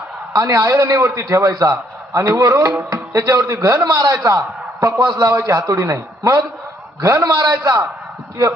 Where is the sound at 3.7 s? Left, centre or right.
Right.